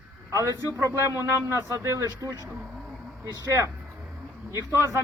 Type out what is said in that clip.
Але цю проблему нам насадили штучно. І ще ніхто за